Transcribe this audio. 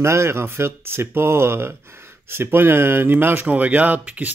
En fait, c'est pas une image qu'on regarde puis qui se